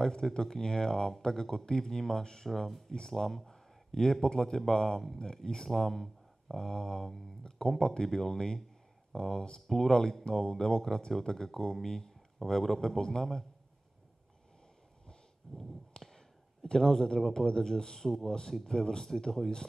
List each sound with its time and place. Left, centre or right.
0.0 s a man's voice: centre
15.0 s a sound: centre
16.6 s speech: centre